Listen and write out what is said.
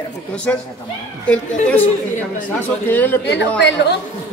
Entonces, el cabezazo que él le pegó a...